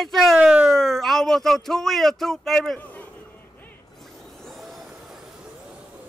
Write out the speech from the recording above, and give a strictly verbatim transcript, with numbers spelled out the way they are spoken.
Sir! Almost on two wheels too, baby.